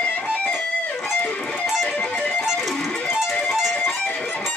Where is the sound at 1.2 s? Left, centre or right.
Left.